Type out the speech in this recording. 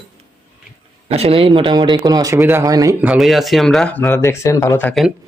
আসলে মোটামুটি কোনো অসুবিধা হয় নাই, ভালোই আছি আমরা। আপনারা দেখছেন, ভালো থাকেন।